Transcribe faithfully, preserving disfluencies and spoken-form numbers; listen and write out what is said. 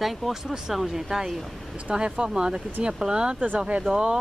Tá em construção, gente, tá aí, ó. Estão reformando. Aqui tinha plantas ao redor.